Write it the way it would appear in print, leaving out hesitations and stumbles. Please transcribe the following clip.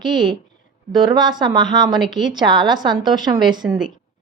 దుర్వాస మహామునికి చాలా సంతోషం వేసింది.